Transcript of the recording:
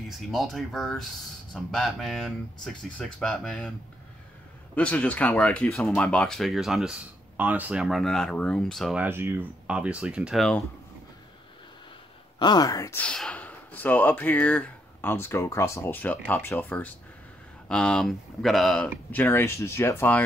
DC Multiverse, some Batman, 66 Batman. This is just kind of where I keep some of my box figures. I'm just, honestly, I'm running out of room, so as you obviously can tell. Alright, so up here, I'll just go across the whole shelf, top shelf first. I've got a Generations Jetfire.